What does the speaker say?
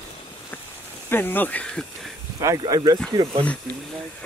Ben, look. I rescued a bunch of sleeping bags.